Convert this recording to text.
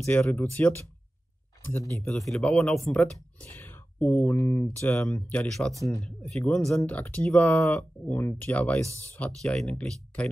Sehr reduziert. Es sind nicht mehr so viele Bauern auf dem Brett. Und ja, die schwarzen Figuren sind aktiver und ja, Weiß hat hier eigentlich keine